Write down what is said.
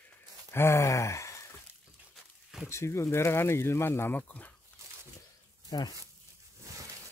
아, 지금 내려가는 일만 남았구나. 자.